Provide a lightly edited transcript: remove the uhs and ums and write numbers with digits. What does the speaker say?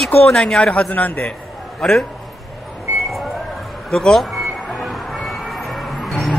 構内にあるはずなんで。ある？どこ？